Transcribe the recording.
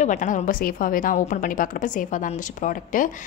But ஆனால் ரொம்ப சேஃபாகவே தான் ஓப்பன் பண்ணி பார்க்குறப்ப சேஃபாக தான் இருந்துச்சு ப்ராடக்ட்டு.